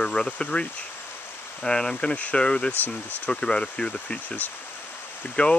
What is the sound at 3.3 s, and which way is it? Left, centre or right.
Speech, centre.